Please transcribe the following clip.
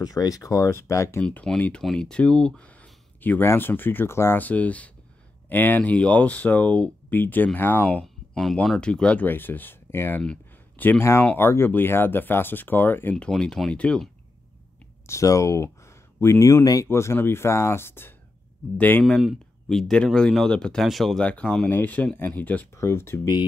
Race Cars back in 2022. He ran some future classes, and he also beat Jim Howe on one or two grudge races. And Jim Howe arguably had the fastest car in 2022. So we knew Nate was going to be fast. Damon, we didn't really know the potential of that combination, and he just proved to be.